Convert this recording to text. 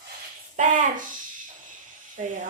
Перший.